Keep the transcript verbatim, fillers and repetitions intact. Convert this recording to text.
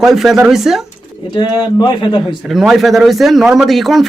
কয় ফেদার হয়েছে? এটা নয় ফেদার হয়েছে। এটা নয় ফেদার হয়েছে। নর্মাদি কি কনফার্ম?